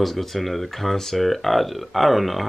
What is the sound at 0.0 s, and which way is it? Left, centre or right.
Speech, centre.